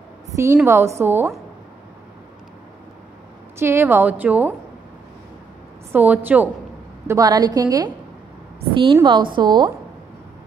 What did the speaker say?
Scene वाव सो, चे वाव चो, सोचो। दोबारा लिखेंगे, सीन वाव सो।